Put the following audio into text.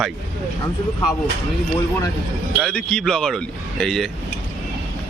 ভাই। আমি শুধু খাবো, আমি বলবো না কিছু। তাহলে তুই কি ব্লগার হলি? এই যে।